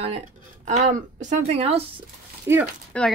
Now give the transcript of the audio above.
On it. Something else, you know, like.